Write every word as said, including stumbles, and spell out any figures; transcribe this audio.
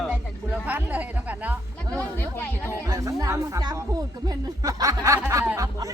บุรพันธ์เลยต้องกันเนาะ แล้วก็ดีใจแล้ว น้ำมันจับพูดก็แม่น.